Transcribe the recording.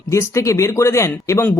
দেশ থেকে বের করে দেন এবং।